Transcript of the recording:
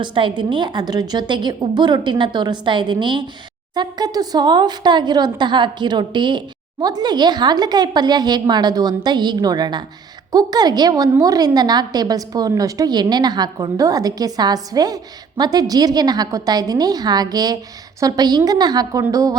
ತೋರಿಸ್ತಾ ಇದ್ದೀನಿ. ಅದ್ರ ಜೊತೆಗೆ ಉಬ್ಬು ರೊಟ್ಟಿನ ತೋರಿಸ್ತಾ ಇದ್ದೀನಿ. ಸಖತ್ತು ಸಾಫ್ಟ್ ಆಗಿರುವಂತಹ ಅಕ್ಕಿ ರೊಟ್ಟಿ. ಮೊದಲಿಗೆ ಹಾಗಲಕಾಯಿ ಪಲ್ಯ ಹೇಗೆ ಮಾಡೋದು ಅಂತ ಈಗ ನೋಡೋಣ. ಕುಕ್ಕರ್ಗೆ ಒಂದು 3ರಿಂದ 4 ಟೇಬಲ್ ಸ್ಪೂನ್ನಷ್ಟು ಎಣ್ಣೆನ ಹಾಕ್ಕೊಂಡು ಅದಕ್ಕೆ ಸಾಸಿವೆ ಮತ್ತು ಜೀರಿಗೆನ ಹಾಕೋತಾ ಇದ್ದೀನಿ. ಹಾಗೆ ಸ್ವಲ್ಪ ಇಂಗನ್ನು ಹಾಕ್ಕೊಂಡು.